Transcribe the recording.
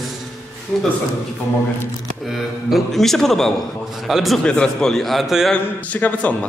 No to co? Ci pomogę. No, mi się podobało, ale brzuch mnie teraz boli, a to ja ciekawe, co on ma.